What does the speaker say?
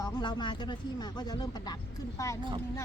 2เรามาเจ้าหน้าที่มาก็จะเริ่มประดับขึ้นป้ายโน่นนี่นั่น